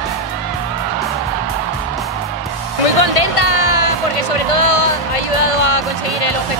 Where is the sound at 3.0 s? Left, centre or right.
Left.